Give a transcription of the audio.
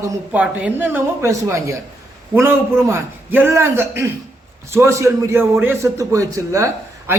முப்பாட்டம் என்னென்னமோ பேசுவாங்க. உணவுபூர்வமாக எல்லாம் இந்த சோசியல் மீடியாவோடய செத்து போயிடுச்சு இல்லை.